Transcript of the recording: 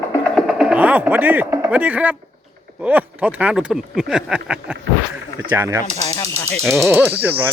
อ้าวหวัดดีหวัดดีครับ โอ้ทอทานอดทน อาจารย์ครับ ห้ามถ่ายห้ามถ่าย โอ้เรียบร้อย